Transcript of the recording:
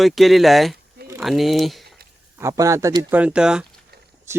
केलेला आहे आणि आपण आता तिथपर्यंत.